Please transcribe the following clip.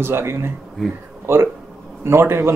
आ गई उन्हें। और not even.